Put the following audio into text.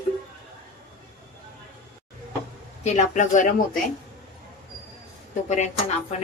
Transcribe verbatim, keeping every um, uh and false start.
तेल आपलं गरम होत आहे, तोपर्यंत आपण.